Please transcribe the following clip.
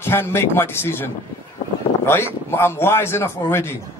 Can make my decision, right? I'm wise enough already.